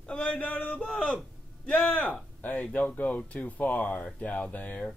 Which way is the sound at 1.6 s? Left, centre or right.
Centre.